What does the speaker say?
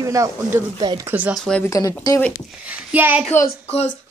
Now under the bed, because that's where we're going to do it. Yeah, cause.